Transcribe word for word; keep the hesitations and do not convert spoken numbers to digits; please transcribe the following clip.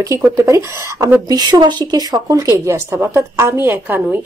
কি করতে পারি? আমরা বিশ্ববাসীকে সকলকে এগিয়ে আসতে হবে, অর্থাৎ আমি একা নই।